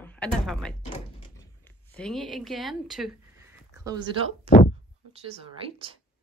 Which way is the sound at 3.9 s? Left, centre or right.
Centre.